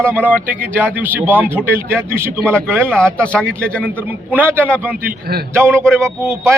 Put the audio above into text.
मला वाटते की ज्या दिवशी बॉम्ब फुटेल त्याच दिवशी तुम्हाला कळेल ना. आता सांगितल्याच्या नंतर मग पुन्हा त्यांना म्हणतील, जाऊ नको रे बापू, पाय.